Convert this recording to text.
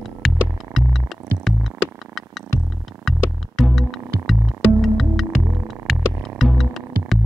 (no speech)